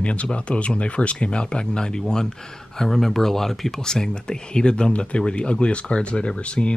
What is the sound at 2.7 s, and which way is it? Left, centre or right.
Speech, centre.